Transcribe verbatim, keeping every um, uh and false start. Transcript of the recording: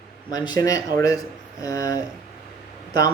മനുഷ്യനെ അവിടെ. താമ.